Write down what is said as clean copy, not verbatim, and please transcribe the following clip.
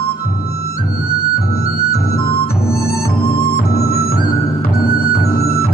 (no speech)